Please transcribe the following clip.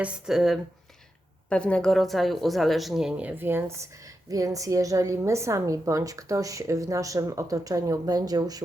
Jest pewnego rodzaju uzależnienie, więc jeżeli my sami bądź ktoś w naszym otoczeniu będzie usiłował